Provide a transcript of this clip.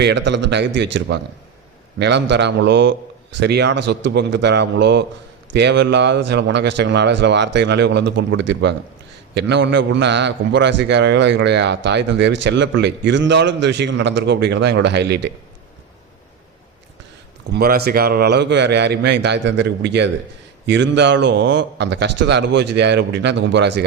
இடத்துல இருந்து நகர்த்தி வச்சுருப்பாங்க. நிலம் தராமலோ, சரியான சொத்து பங்கு தராமலோ, தேவையில்லாத சில மன கஷ்டங்களால் சில வார்த்தைகளாலே உங்களை வந்து புண்படுத்தியிருப்பாங்க. என்ன ஒன்று அப்படின்னா, கும்பராசிக்காரர்கள் எங்களுடைய தாய் தந்தையர் செல்லப்பிள்ளை இருந்தாலும் இந்த விஷயங்கள் நடந்திருக்கும் அப்படிங்கிறது தான் எங்களோட ஹைலைட்டு. கும்பராசிக்காரர்கள் அளவுக்கு வேறு யாரையுமே எங்கள் தாய் தந்தையருக்கு பிடிக்காது. இருந்தாலும் அந்த கஷ்டத்தை அனுபவிச்சது யார் அப்படின்னா அந்த கும்பராசிக்காரர்.